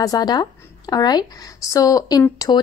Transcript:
Lazada. All right, so in total.